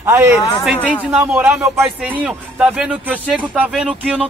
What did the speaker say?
Aê, cê entende na moral, meu parceirinho? Tá vendo que eu chego, tá vendo que eu não.